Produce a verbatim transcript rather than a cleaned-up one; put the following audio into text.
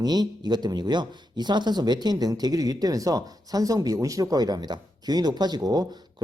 이것 때문이고요. 이산화탄소, 메테인 등 대기로 유입되면서 산성비, 온실효과가 일어납니다. 기온이 높아지고.